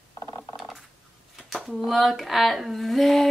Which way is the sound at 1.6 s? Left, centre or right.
Centre.